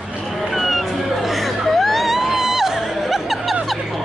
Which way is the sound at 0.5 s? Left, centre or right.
Centre.